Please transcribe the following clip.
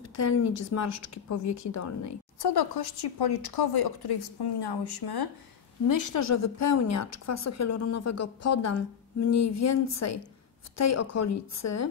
Usubtelnić zmarszczki powieki dolnej. Co do kości policzkowej, o której wspominałyśmy, myślę, że wypełniacz kwasu hialuronowego podam mniej więcej w tej okolicy.